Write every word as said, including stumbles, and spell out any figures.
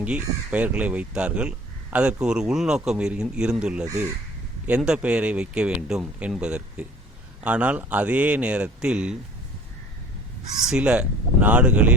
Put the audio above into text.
பெயர்களை வைத்தார்கள். அதற்கு ஒரு உள்நோக்கம் இருந்துள்ளது, எந்த பெயரை வைக்க வேண்டும் என்பதற்கு. ஆனால் அதே நேரத்தில் சில நாடுகளில்.